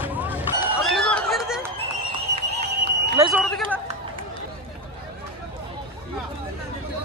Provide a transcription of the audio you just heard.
अरे, लय जोरात गेलं ते, लय जोरात गेला.